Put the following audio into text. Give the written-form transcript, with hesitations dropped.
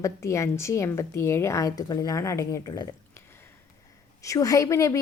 85, 87 ആയത്തുകളിലാണ് അടങ്ങിയിട്ടുള്ളത്. Shuhaib Nabi.